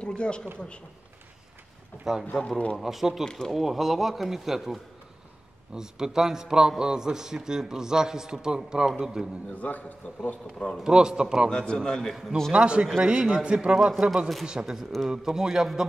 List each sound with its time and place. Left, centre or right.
0.0 s speech: centre
2.1 s a man's voice: centre
3.3 s a man's voice: centre
3.5 s speech: centre
5.8 s a man's voice: centre
9.6 s a man's voice: left
10.8 s a man's voice: centre
11.5 s a man's voice: centre
12.5 s a man's voice: right